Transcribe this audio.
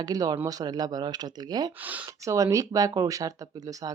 ಆಗಿಲ್ಲ ಆಲ್ಮೋಸ್ಟ್ ಅವರೆಲ್ಲ ಬರೋ ಅಷ್ಟೊತ್ತಿಗೆ. So 1 week back ಅವಳು ಹುಷಾರು ತಪ್ಪಿದ್ಲು. ಸೊ.